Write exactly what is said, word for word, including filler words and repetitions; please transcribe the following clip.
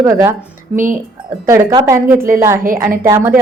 बघा, मी तडका पॅन घेतलेला आहे आणि त्यामध्ये.